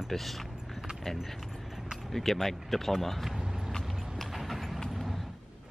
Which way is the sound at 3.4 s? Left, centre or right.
Centre.